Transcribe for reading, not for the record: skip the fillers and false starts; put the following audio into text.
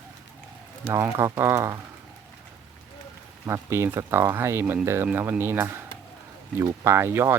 น้องเขาก็ มาปีนสตอให้เหมือนเดิมนะวันนี้นะ อยู่ปลายยอด